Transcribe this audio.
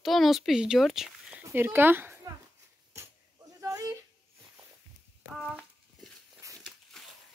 To no spíš George, Jirka. Ořezali. A.